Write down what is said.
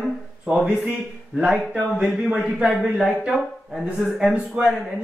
So obviously like term will be multiplied with like term, and this is m square and n.